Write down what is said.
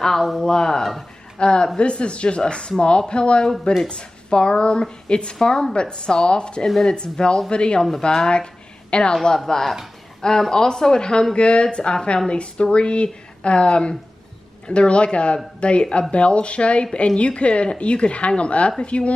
I love. This is just a small pillow, but it's firm. It's firm but soft, and then it's velvety on the back, and I love that. Also at HomeGoods, I found these three. They're like a bell shape, and you could hang them up if you